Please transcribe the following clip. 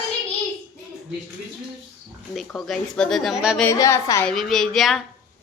દેખો ગાઈસ, બધા જમવા બેજા, સાહેબી બેજા.